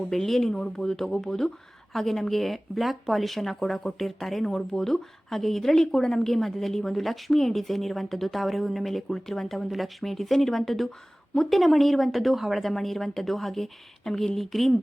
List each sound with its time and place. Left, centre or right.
0.1 s speech: centre